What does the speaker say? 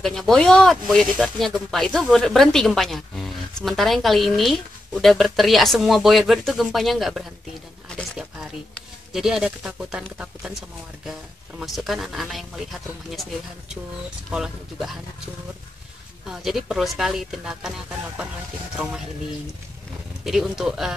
Warganya boyot, boyot itu artinya gempa, itu berhenti gempanya. Sementara yang kali ini udah berteriak semua boyot-boyot itu gempanya nggak berhenti dan ada setiap hari. Jadi ada ketakutan-ketakutan sama warga, termasuk kan anak-anak yang melihat rumahnya sendiri hancur, sekolahnya juga hancur. Jadi perlu sekali tindakan yang akan dilakukan oleh tim trauma healing. Jadi untuk